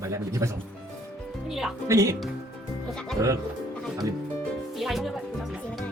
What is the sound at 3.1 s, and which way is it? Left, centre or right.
Speech, right.